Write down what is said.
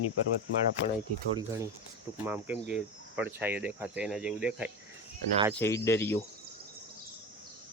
પર્વતમાળા પણ અહીંથી થોડી ઘણી ટૂંકમાં આમ કેમ કે પડછાયો દેખાતો એના જેવું દેખાય. અને આ છે ઈડરિયો.